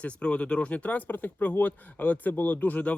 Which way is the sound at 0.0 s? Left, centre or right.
Centre.